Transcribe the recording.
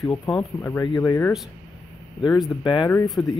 Fuel pump, my regulators. There is the battery for the